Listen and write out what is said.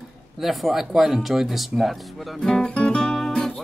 Therefore I quite enjoyed this mod.